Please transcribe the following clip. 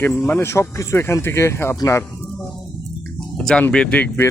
মানে সব কিছু এখান থেকে আপনার জানবে, দেখবে।